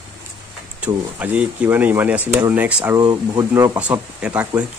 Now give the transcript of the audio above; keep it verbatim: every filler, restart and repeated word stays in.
তো আজি Q N A ইমানেই আছিলে আৰু নেক্সট আৰু বহুত দিনৰ পাছত এটা।